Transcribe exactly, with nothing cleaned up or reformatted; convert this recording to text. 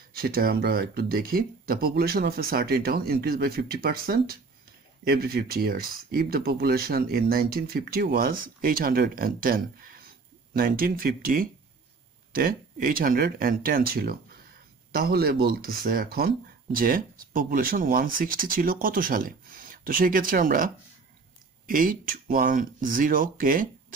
সেটা আমরা একটু দেখি। The population of a certain town increase by fifty percent every fifty years. If the population in nineteen fifty was eight hundred and ten, nineteen ফিফটিতে eight hundred and ten ছিল, তাহলে বলতেছে এখন যে population one sixty ছিল কত সালে? তো সেই ক্ষেত্রে আমরা এইট ওয়ান জিরোকে।